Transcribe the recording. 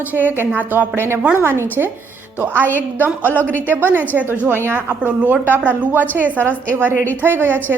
છે કે ના તો આપણે એને વણવાની છે. તો આ એકદમ અલગ રીતે બને છે. તો જો અહીંયા આપણો લોટ, આપણા લુવા છે એ સરસ એવા રેડી થઈ ગયા છે.